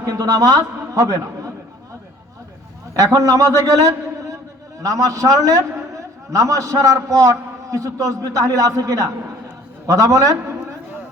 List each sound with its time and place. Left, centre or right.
0.0 s a man's voice: right
2.9 s a man's voice: right
4.8 s a man's voice: right